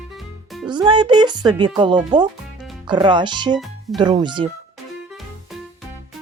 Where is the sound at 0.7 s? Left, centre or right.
Centre.